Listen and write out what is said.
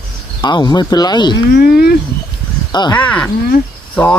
เอาไม่เป็นไร อ่ะ 5 2